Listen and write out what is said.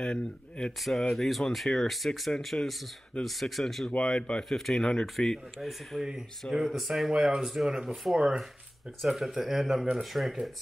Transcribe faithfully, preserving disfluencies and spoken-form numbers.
And it's uh, these ones here are six inches. This is six inches wide by fifteen hundred feet. I basically so do it the same way I was doing it before, except at the end I'm gonna shrink it.